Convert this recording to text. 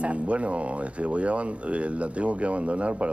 Bueno, la tengo que abandonar para